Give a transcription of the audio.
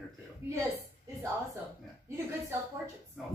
Here too. Yes, it's awesome. Yeah. You do good self-portraits. No,